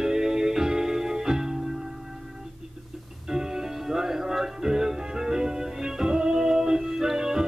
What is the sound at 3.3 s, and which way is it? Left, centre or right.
Music, centre.